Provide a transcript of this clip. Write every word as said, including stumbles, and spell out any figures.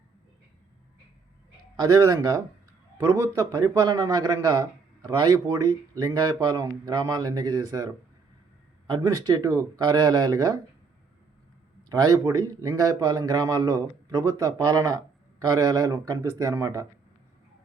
అదేవిధంగా ప్రభుత్వ పరిపాలనా నగరంగా రాయపూడి, లింగాయపాలెం గ్రామాలను ఎన్నిక చేశారు. అడ్మినిస్ట్రేటివ్ కార్యాలయాలుగా రాయపూడి, లింగాయపాలెం గ్రామాల్లో ప్రభుత్వ పాలనా కార్యాలయాలు కనిపిస్తాయి అన్నమాట.